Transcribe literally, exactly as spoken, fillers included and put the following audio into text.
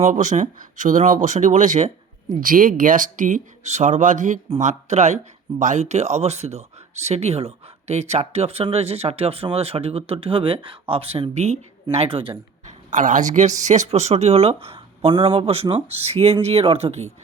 নম্বর প্রশ্নে চোদ্দ নম্বর প্রশ্নটি বলেছে, যে গ্যাসটি সর্বাধিক মাত্রায় বায়ুতে অবস্থিত সেটি হলো। তো এই চারটি অপশান রয়েছে, চারটি অপশানের মধ্যে সঠিক উত্তরটি হবে option B, nitrogen. আর আজকের শেষ প্রশ্নটি হলো পনেরো নম্বর প্রশ্ন, সিএনজি এর অর্থ কী?